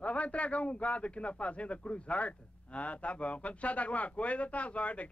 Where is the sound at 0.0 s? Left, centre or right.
Left.